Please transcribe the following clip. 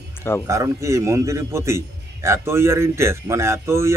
কারণ কি, এই মন্দিরের প্রতি এত ইয়ার ইন্টারেস্ট, মানে এত।